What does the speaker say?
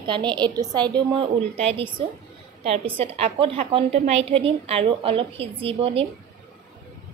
সেইকাৰণে এইটো ছাইডো মই উল্টাই দিছোঁ। তাৰপিছত আকৌ ঢাকনটো মাৰি থৈ দিম আৰু অলপ সিজিব দিম।